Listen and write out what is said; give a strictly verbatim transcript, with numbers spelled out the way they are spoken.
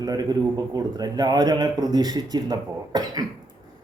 പിള്ളേർക്ക് രൂപമൊക്കെ കൊടുത്തിട്ട് എല്ലാവരും അങ്ങനെ പ്രതീക്ഷിച്ചിരുന്നപ്പോൾ.